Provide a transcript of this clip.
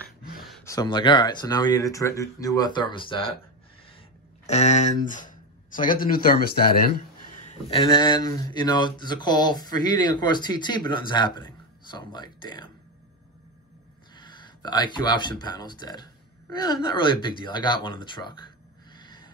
So I'm like, all right, so now we need a new thermostat. And so I got the new thermostat in. And then, you know, there's a call for heating across TT, but nothing's happening. So I'm like, damn. The IQ option panel's dead. Yeah, not really a big deal. I got one in the truck.